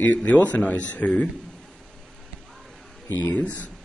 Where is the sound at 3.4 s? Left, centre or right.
Left.